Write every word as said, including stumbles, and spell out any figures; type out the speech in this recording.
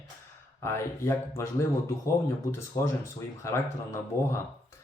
А як важливо духовно бути схожим своїм характером на Бога.